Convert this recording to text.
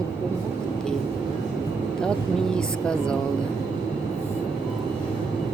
Допомогти. Так мені й сказали.